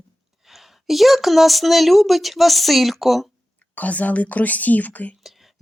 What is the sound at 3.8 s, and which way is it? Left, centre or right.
Speech, left.